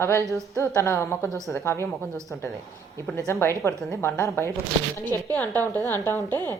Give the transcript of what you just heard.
Mobile చూస్తూ తన ముఖం చూస్తుంది, కావ్య ముఖం చూస్తుంటుంది. ఇప్పుడు నిజం బయటపడుతుంది, బండారం బయటపడుతుంది అని చెప్పి అంటా ఉంటుంది. అంటా ఉంటే.